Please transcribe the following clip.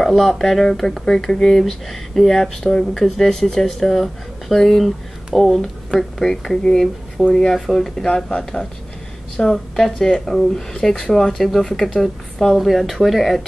A lot better Brickbreaker games in the App Store, because this is just a plain old Brickbreaker game for the iPhone and iPod Touch. So that's it. Thanks for watching. Don't forget to follow me on Twitter at